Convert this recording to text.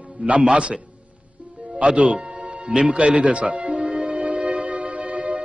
ನಮ್ಮ ಆಸೆ. ಅದು ನಿಮ್ ಕೈಲಿದೆ ಸರ್.